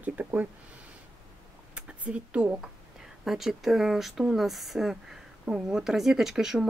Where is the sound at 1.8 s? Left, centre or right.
Right.